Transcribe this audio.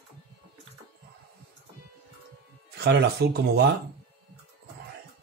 Fijaros el azul cómo va.